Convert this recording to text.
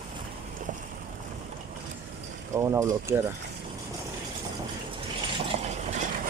Con una bloquera.